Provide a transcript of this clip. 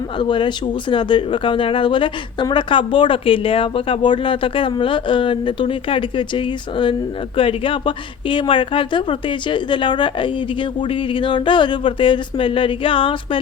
അതുപോലെ ഷൂസിനകത്ത് വെക്കാവുന്നതാണ്. അതുപോലെ നമ്മുടെ കബോർഡൊക്കെ ഇല്ലേ, അപ്പോൾ കബോർഡിനകത്തൊക്കെ നമ്മൾ തുണിയൊക്കെ അടുക്കി വെച്ച് ഈ ഒക്കെ ആയിരിക്കും. അപ്പോൾ ഈ മഴക്കാലത്ത് പ്രത്യേകിച്ച് ഇതെല്ലാം കൂടെ കൂടി ഇരിക്കുന്നതുകൊണ്ട് ഒരു പ്രത്യേക ഒരു സ്മെല്ലായിരിക്കും. ആ സ്മെല്ല്.